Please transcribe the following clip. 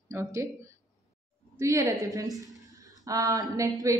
Okay, ತೂಯರತೆ friends, net.